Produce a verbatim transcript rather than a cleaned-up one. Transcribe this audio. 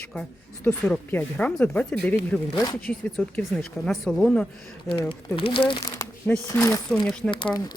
сто сорок п'ять грам за двадцять дев'ять гривень, двадцять шість відсотків знижка. На солоно, е, хто любить насіння соняшника.